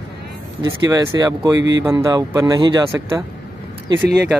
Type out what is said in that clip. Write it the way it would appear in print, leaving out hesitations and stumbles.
जिसकी वजह से अब कोई भी बंदा ऊपर नहीं जा सकता। इसलिए।